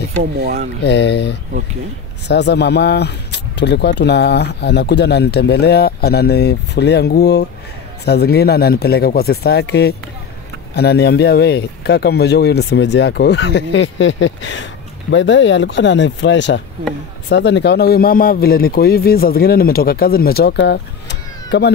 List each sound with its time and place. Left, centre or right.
0.4 s speech: right
0.8 s a man's voice: left